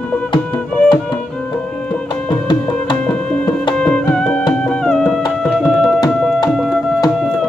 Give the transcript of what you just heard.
(no speech)